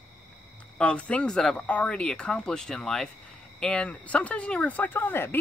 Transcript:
of things that I've already accomplished in life. And sometimes you need to reflect on that. Be